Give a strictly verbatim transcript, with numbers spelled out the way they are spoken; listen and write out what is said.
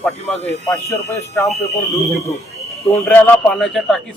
पाठीमागे पाचशे रुपये स्टाम्प पेपर लिहून देतो. तोंडऱ्याला पाण्याच्या टाकी.